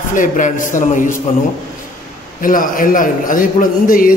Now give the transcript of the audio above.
ஹேஃப்லே brands தான் நம்ம use பண்ணுவோம் எல்லா. அதே போல் இந்த.